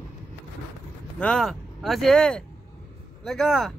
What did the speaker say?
Na, ase, laga.